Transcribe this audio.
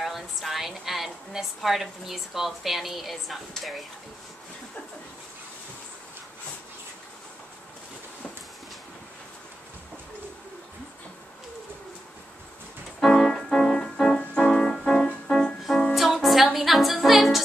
Marilyn Stein, and in this part of the musical, Fanny is not very happy. Don't tell me not to live, just